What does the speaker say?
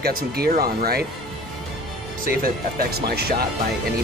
Got some gear on, right? See if it affects my shot by any